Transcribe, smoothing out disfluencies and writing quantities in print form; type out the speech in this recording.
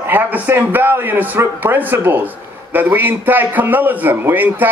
Have the same value and principles that we anti-colonialism, we anti.